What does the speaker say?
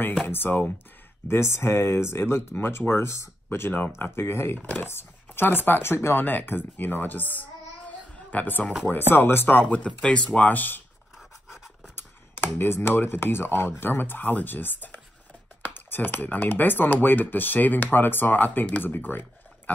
And so this has, it looked much worse, but you know, I figured, hey, let's try the spot treatment on that because, you know, I just got this on my forehead. So let's start with the face wash. And it is noted that these are all dermatologist tested. I mean, based on the way that the shaving products are, I think these will be great.